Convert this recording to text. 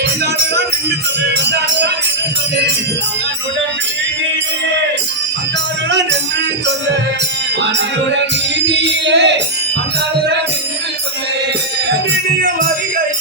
வந்தாருதான் என்று சொல்லு. மனனுடன் வீதியிலே வந்தாருதான் என்று சொல்லு. மனனுடன் வீதியிலே வந்தாருதான் என்று சொல்லு. வருகை.